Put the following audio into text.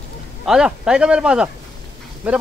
आजा टाइगर मेरे पास आ, मेरे।